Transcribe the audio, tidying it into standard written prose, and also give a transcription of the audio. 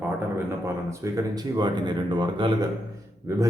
పాటల విన్నపాలను స్వీకరించి వాటిని రెండు వర్గాలుగా.